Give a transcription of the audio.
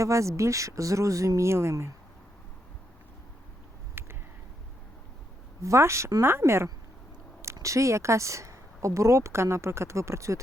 Вас більш зрозумілими. Ваш намір чи якась обробка, наприклад, ви працюєте.